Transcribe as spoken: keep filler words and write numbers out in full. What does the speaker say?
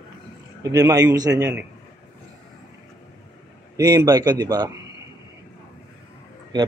Pwede maayusan yan eh. Yun yung bike ko, di ba?